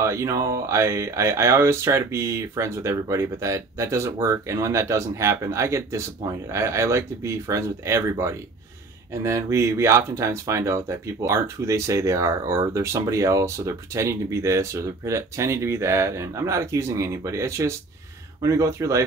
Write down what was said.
You know, I always try to be friends with everybody, but that doesn't work. And when that doesn't happen, I get disappointed. I like to be friends with everybody. And then we oftentimes find out that people aren't who they say they are, or they're somebody else, or they're pretending to be this, or they're pretending to be that. And I'm not accusing anybody. It's just when we go through life,